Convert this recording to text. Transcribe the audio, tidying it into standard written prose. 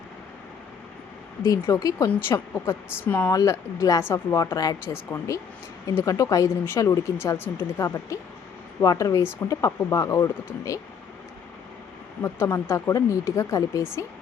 దీంట్లోకి కొంచెం ఒక small glass of water add చేసుకోండి. ఎందుకంటే ఒక 5 నిమిషాలు ఉడికించాల్సి ఉంటుంది కాబట్టి వాటర్ వేసుకుంటే పప్పు బాగా ఉడుకుతుంది. మొత్తం అంతా కూడా నీట్గా కలిపేసి.